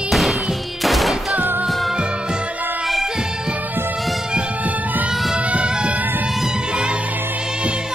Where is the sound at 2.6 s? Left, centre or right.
Right.